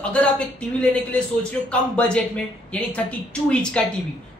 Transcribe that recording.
अगर आप एक टीवी लेने के लिए सोच रहे हो कम बजट में, यानी 32 इंच का टीवी,